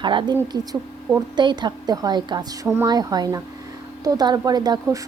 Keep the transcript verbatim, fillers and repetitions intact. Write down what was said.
সারাদিন কিছু করতেই থাকতে হয় কাজ, সময় হয় না। তো তারপরে দেখো।